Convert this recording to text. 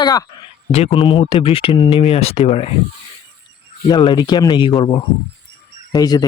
যে কোনো মুহূর্তে বৃষ্টি নেমে আসতে পারে। ইয়াল্লা, এটি কেমনে কি করবো? এই যে।